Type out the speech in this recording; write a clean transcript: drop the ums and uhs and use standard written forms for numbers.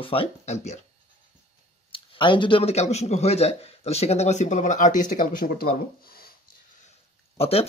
Ampere. IN যদি আমাদের calculation হয়ে যায়, তাহলে সেখান থেকে আমরা সিম্পল আমরা আরটিএসটা ক্যালকুলেশন করতে পারবো। অতএব।